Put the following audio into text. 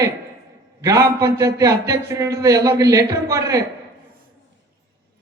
ಗ್ರಾಮ ಪಂಚಾಯತಿ ಅಧ್ಯಕ್ಷರು ಹಿಡಿದು ಎಲ್ಲರಿಗೂ ಲೆಟರ್ ಕೊಡ್ರಿ.